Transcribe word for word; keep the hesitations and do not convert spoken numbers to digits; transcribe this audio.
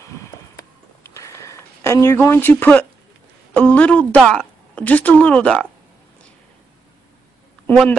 And you're going to put a little dot, just a little dot, one